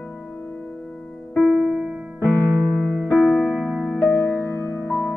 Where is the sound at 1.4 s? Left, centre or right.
Centre.